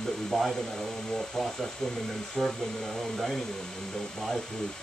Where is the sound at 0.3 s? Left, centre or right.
Centre.